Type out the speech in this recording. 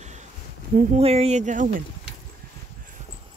Where are you going?